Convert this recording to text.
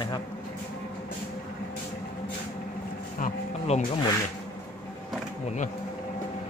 นะครับ อ้าวพัดลมก็หมุนนี่ หมุนวะ